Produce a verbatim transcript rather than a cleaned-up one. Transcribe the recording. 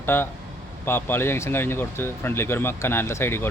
പാപ്പാളി junction കഴിഞ്ഞ് കുറച്ച് ഫ്രണ്ടിലേക്ക് വരുമ്പോൾ കനാലിന്റെ സൈഡിൽ.